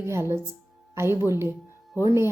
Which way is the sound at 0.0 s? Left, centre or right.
Right.